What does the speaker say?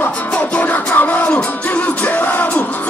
Voltou de a cavalo, desesperado.